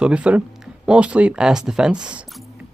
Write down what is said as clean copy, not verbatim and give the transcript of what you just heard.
Opifer, mostly as defense.